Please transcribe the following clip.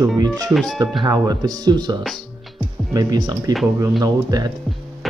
Should we choose the power that suits us? Maybe some people will know that.